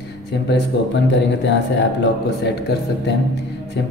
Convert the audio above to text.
Simple इसको open करेंगे तो यहाँ से ऐप लॉक को सेट कर सकते हैं।